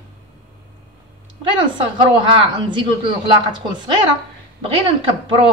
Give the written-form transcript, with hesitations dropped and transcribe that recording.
بغينا نصغروها نزيدو الغلاقه تكون صغيرة، بغينا نكبروها.